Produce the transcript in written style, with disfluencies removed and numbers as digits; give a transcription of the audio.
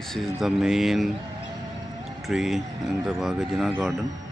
This is the main tree in the Bagh-e-Jinnah garden.